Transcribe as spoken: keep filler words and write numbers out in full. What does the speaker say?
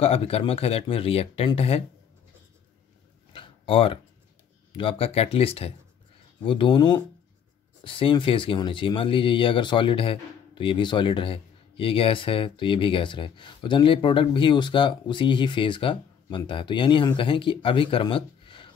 अभिकर्मक है, दैट में रिएक्टेंट है, और जो आपका कैटलिस्ट है वो दोनों सेम फेज़ के होने चाहिए। मान लीजिए ये अगर सॉलिड है तो ये भी सॉलिड रहे, ये गैस है तो ये भी गैस रहे, और जनरली प्रोडक्ट भी उसका उसी ही फेज़ का बनता है। तो यानी हम कहें कि अभिकर्मक।